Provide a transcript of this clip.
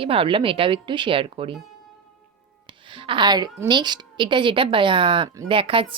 ভাবলাম এটাও একটু শেয়ার করি। আর নেক্সট এটা যেটা দেখাচ্ছি।